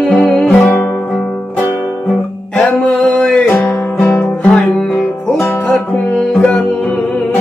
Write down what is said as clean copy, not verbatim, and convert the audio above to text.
Em ơi, hạnh phúc thật gần.